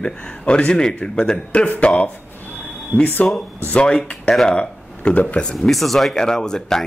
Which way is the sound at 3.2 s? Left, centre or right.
Left.